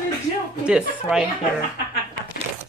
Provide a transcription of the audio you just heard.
This right here.